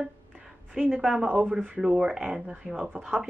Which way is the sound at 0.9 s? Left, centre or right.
Centre.